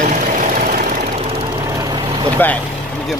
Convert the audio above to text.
The back. Let me get